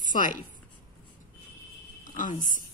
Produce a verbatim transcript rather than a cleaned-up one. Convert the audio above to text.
five. Answer.